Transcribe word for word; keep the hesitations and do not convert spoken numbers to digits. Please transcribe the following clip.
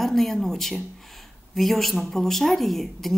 Ночи. В южном полушарии дни.